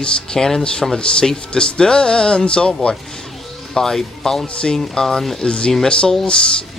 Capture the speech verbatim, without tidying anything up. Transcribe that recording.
Cannons from a safe distance. Oh boy. By bouncing on the missiles.